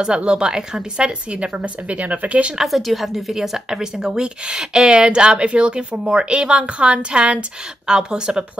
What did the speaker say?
That little bell icon beside it so you never miss a video notification, as I do have new videos every single week. And if you're looking for more Avon content, I'll post up a